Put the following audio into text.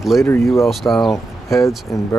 Later UL style heads and